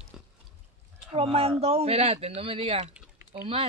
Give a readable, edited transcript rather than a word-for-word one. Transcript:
Romandón. Espérate, no me digas. Omar.